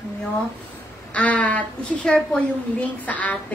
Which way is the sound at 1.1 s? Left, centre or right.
Centre.